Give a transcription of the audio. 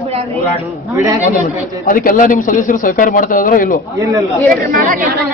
ಅದಕ್ಕೆಲ್ಲ ನಿಮ್ಮ ಸದಸ್ಯರು ಸಹಕಾರ ಮಾಡ್ತಾ ಇದಾರೋ ಇಲ್ಲೋ?